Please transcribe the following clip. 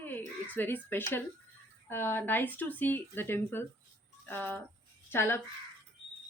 It's very special, nice to see the temple. చాలా.